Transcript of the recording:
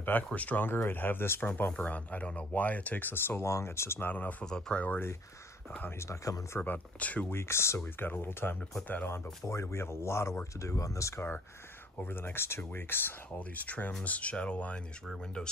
Back were stronger, I'd have this front bumper on. I don't know why it takes us so long. It's just not enough of a priority. He's not coming for about 2 weeks, so we've got a little time to put that on. But boy, do we have a lot of work to do on this car over the next 2 weeks. All these trims, Shadowline, these rear window